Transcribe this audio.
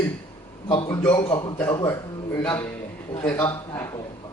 ขอบคุณโยงขอบคุณแจ๋วด้วยนะครับโอเคครับ ครับผม